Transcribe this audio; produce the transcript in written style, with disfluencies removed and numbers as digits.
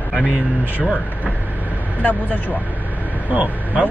I mean, sure. 나 모자 좋아. Oh, I